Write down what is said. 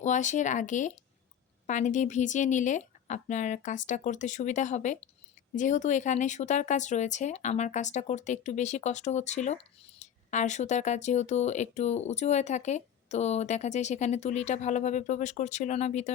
ওয়াশের আগে পানি দিয়ে ভিজিয়ে নিলে আপনার কাজটা করতে সুবিধা হবে। যেহেতু এখানে সুতার কাজ রয়েছে, আমার কাজটা করতে একটু বেশি কষ্ট হচ্ছিল। আর সুতার কাজ যেহেতু একটু উঁচু হয়ে থাকে, তো দেখা যায় সেখানে তুলিটা ভালোভাবে প্রবেশ করছিল না ভিতরে।